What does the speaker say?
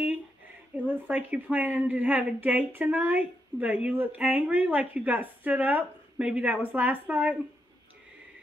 It looks like you're planning to have a date tonight, but you look angry, like you got stood up. Maybe that was last night.